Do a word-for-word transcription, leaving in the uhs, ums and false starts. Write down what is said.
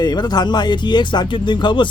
มาตรฐานใหม่ ATX สามจุดหนึ่ง Power.